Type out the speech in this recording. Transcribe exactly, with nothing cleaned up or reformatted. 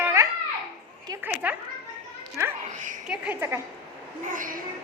Cake खायचा? हा, cake खायचा काय?